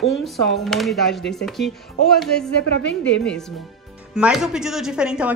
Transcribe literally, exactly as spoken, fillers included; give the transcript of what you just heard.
Um só, uma unidade desse aqui, ou às vezes é pra vender mesmo. Mais um pedido diferentão.